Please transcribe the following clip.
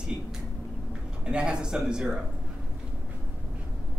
T. And that has to sum to 0.